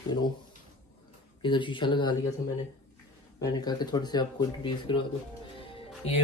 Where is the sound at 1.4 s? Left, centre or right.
Centre.